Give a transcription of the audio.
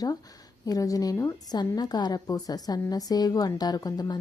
ఈరోజు నేను సన్న కారపూస, సన్న సేగు అంటారు కొంతమంది.